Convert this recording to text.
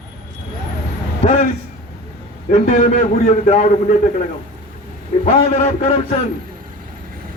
Terrorist ரெண்டிலுமே கூறியது Dravida Munnetra Kazhagam. Father of corruption.